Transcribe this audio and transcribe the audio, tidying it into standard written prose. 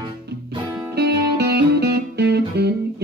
(no speech)